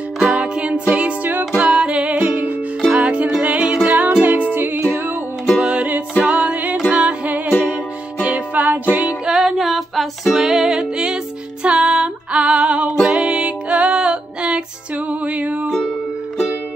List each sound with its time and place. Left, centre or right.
0.2 s music: centre; by 4.7 s right
5.6 s music: right
8.2 s music: right
9.0 s music: centre
9.6 s music: centre; by 15.7 s right